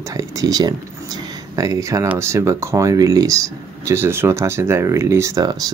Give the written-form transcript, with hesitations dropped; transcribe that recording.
体现。那可以看到 Stablecoin Release，就是说它现在 release 的。